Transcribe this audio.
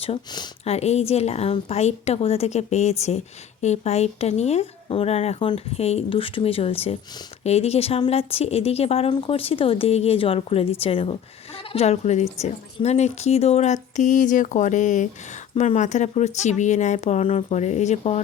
আর এই যে পাইপটা কোথা থেকে পেয়েছে, এই পাইপটা নিয়ে ওরা এখন এই দুষ্টুমি চলছে। এইদিকে সামলাচ্ছি, এদিকে বারণ করছি, তো ওদিকে গিয়ে জল খুলে দিচ্ছে। দেখো জল খুলে দিচ্ছে, মানে কি দৌড়াত্তি যে করে, আমার মাথাটা পুরো চিবিয়ে নেয় পড়ানোর পরে। এই যে।